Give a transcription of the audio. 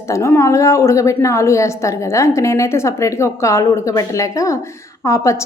మామూలుగా ఉడకబెట్టిన ఆలు వేస్తారు కదా, ఇంకా నేనైతే సపరేట్గా ఒక్క ఆలు ఉడకబెట్టలేక ఆ పచ్చి.